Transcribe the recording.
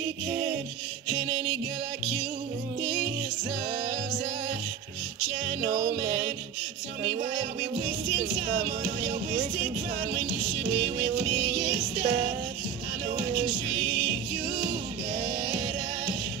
Can. And any girl like you deserves a gentleman. Tell me, why are we wasting time on all your wasted grind when you should be with me instead? I know I can treat you better.